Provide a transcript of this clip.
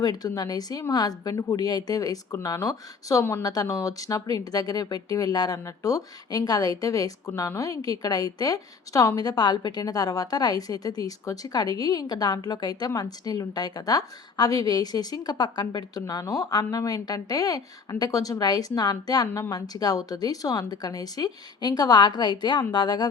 పెడుతుందనేసి మా husband hoodie అయితే వేసుకున్నాను. సో, మొన్న తను వచ్చినప్పుడు ఇంటి దగ్గరే పెట్టి వెళ్ళారన్నట్టు. ఇంకా అదైతే వేసుకున్నాను. ఇంక ఇక్కడైతే స్టవ్ మీద పాలు పెట్టిన తర్వాత రైస్ అయితే తీసుకొచ్చి కడిగి ఇంకా దాంట్లోకైతే మంచినీళ్ళు ఉంటాయి కదా! అవి వేసేసి ఇంకా పక్కన పెడుతున్నాను. అన్నం ఏంటంటే కొంచెం రైస్ నానితే అన్నం మంచిగా అవుతది. సో, అందుకనేసి ఇంకా వాటర్ అయితే అందాజగా.